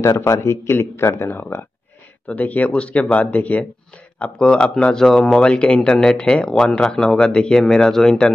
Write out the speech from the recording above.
पर ही क्लिक कर देना होगा। तो देखिए उसके बाद देखिए आपको अपना जो मोबाइल का इंटरनेट है ऑन रखना होगा। देखिए मेरा जो इंटरनेट।